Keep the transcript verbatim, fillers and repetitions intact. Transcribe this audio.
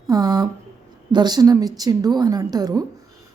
దర్శనం ఇచ్చిండు అని అంటారు.